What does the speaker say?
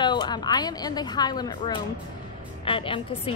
So I am in the high limit room at mCasino.